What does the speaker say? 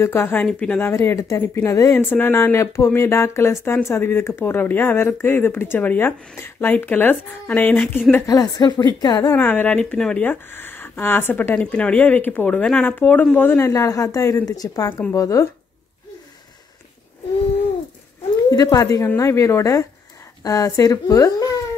இதுக்காக அனுப்பினது, அவரே எடுத்து அனுப்பினது. என்ன சொன்னால் நான் எப்போவுமே டார்க் கலர்ஸ் தான் சதவீதத்துக்கு போடுறபடியாக அவருக்கு இது பிடிச்சபடியாக லைட் கலர்ஸ். ஆனால் எனக்கு இந்த கலர்ஸ்கள் பிடிக்காது. ஆனால் அவர் அனுப்பினபடியாக ஆசைப்பட்டு அனுப்பினபடியாக இவைக்கு போடுவேன். ஆனால் போடும்போது நல்லா அழகாக தான் இருந்துச்சு பார்க்கும்போது. இது பார்த்திங்கன்னா இவையோட செருப்பு.